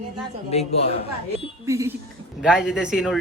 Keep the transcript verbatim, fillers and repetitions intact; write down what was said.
Big boss. Guys, इथे scene.